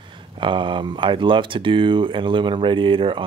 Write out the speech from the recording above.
I'd love to do an aluminum radiator on